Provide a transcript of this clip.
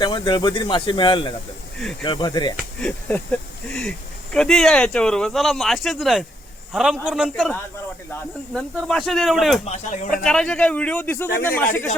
त्यामुळे दळभद्री मासे मिळाले नाहीत आपल्याला, दळभद्र्या. कधी या याच्याबरोबर चला, मासेच नाहीत हरामखोर. नंतर लाज मला वाटेल, लाज. नंतर मासे दे एवढे. माशाला घेऊन पण करायचे काय, व्हिडिओ दिसत नाही मासे कसे.